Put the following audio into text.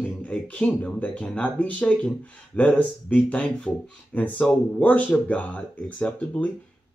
A kingdom that cannot be shaken. Let us be thankful. And so worship God acceptably.